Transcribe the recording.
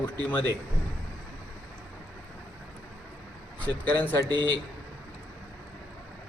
गोष्टीमध्ये शेतकऱ्यांसाठी.